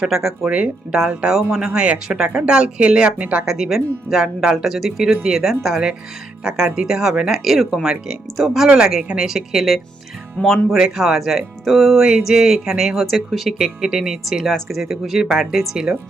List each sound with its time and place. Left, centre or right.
0.0 s speech: centre
10.7 s speech: centre